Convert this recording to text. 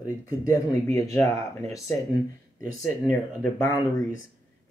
But it could definitely be a job, and they're setting their boundaries.